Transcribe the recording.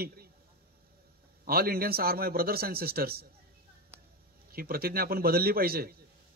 All Indians are my brothers and sisters. ही प्रतिज्ञा आपण बदलली पाहिजे.